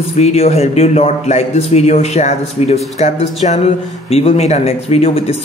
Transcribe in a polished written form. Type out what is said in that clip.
This video helped you a lot. Like this video, share this video, subscribe this channel. We will meet our next video with this.